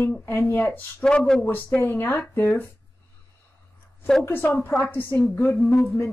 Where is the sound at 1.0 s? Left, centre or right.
Centre.